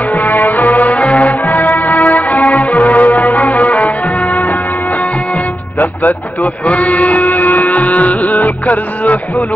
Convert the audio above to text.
تفتح الكرز حلو.